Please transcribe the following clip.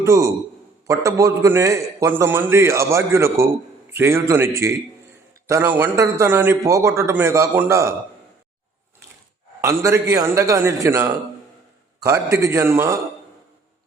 పొట్టబోసుకునే కొంతమంది అభాగ్యులకు చేయూతనిచ్చి తన ఒంటరితనాన్ని పోగొట్టడమే కాకుండా అందరికీ అండగా నిలిచిన కార్తీక జన్మ.